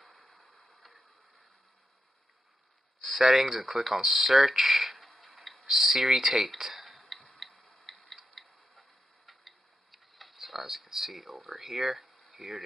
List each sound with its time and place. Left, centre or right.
0.0 s a sound: centre
3.0 s speech: centre
5.2 s tick-tock: centre
12.3 s speech: centre